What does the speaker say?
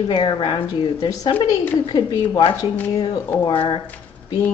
Air around you. There's somebody who could be watching you or being